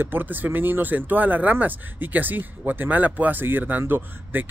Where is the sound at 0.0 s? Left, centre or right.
Right.